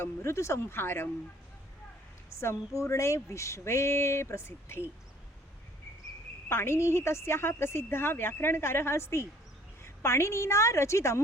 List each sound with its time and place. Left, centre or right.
0.0 s a woman's voice: left
2.4 s a woman's voice: left
6.5 s a woman's voice: left